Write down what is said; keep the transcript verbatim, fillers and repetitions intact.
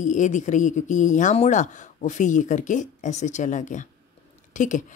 ए दिख रही है क्योंकि ये यहाँ मुड़ा और फिर ये करके ऐसे चला गया, ठीक है।